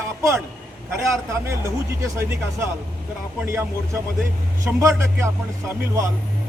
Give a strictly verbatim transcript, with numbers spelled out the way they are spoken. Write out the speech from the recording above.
आपण खऱ्या अर्थाने लहूजीचे सैनिक असाल तर आपण या मोर्चामध्ये शंभर टक्के आपण सामील व्हाल.